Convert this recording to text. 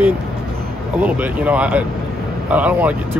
A little bit, you know, I don't want to get too